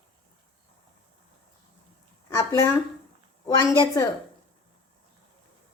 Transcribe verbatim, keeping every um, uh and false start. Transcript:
आपलं वांग्याचं.